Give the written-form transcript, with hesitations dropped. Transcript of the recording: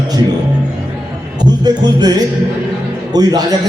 ছিল। খুঁজতে খুঁজতে ওই রাজাকে।